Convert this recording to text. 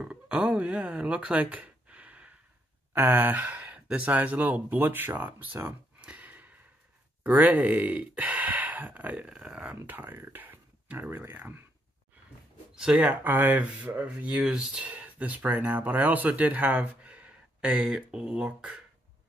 Oh yeah, it looks like this eye is a little bloodshot, so great. I'm tired. I really am. So yeah, I've used the spray now, but I also did have a look.